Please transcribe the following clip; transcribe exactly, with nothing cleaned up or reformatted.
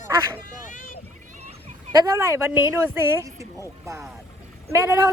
อ่ะ ได้เท่าไหร่วันนี้ดูสิ ยี่สิบหก บาท แม่ได้เท่า